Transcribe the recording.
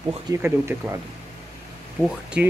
Porque, cadê o teclado? Porque